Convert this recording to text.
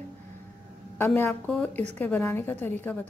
अब मैं आपको इसके बनाने का तरीका बता।